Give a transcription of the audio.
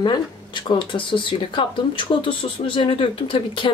Hemen çikolata sosuyla kapladım. Çikolata sosunun üzerine döktüm. Tabii.